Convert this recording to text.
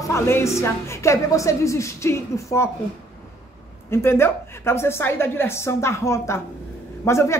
Falência, quer ver você desistir do foco. Entendeu? Para você sair da direção, da rota. Mas eu vim